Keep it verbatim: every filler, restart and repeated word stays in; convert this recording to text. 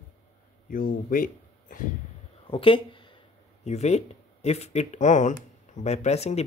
You wait. Okay, you wait. If it on, by pressing the